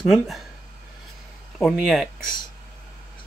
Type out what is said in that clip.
On the X.